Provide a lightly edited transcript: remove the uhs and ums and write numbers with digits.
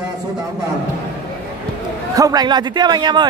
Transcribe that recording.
Số 8 vàng. Không đánh là trực tiếp anh em ơi.